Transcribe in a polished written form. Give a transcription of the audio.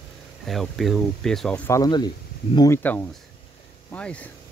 É o pessoal falando ali, muita onça. Mas